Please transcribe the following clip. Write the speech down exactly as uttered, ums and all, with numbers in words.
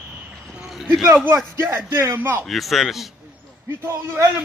He better watch his goddamn mouth. You finished? You told you.